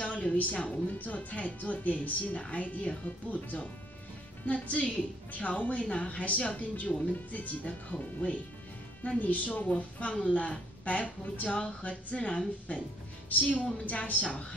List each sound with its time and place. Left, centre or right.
0.0 s a woman's voice: left
13.8 s speech: left